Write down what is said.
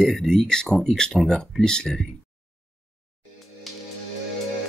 F de x quand x tend vers plus l'infini.